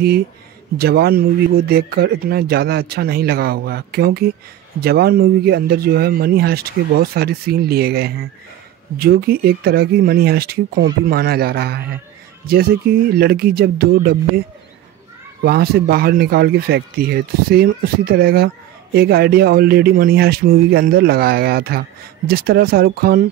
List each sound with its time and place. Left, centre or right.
0.7 s speech: right
15.4 s speech: right